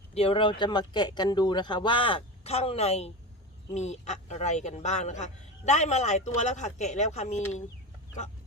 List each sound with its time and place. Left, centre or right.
0.1 s speech: left